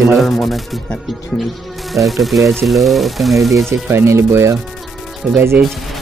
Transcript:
মারার মন আছে, আর কিচ্ছু নেই। তো একটা প্লেয়ার ছিল, ওকে মেরে দিয়েছি ফাইনালি বয়া। তো গাইজ এই।